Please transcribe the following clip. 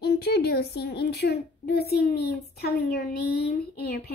Introducing. Introducing means telling your name and your